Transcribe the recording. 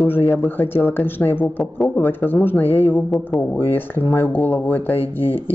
Тоже я бы хотела, конечно, его попробовать. Возможно, я его попробую, если в мою голову эта идея.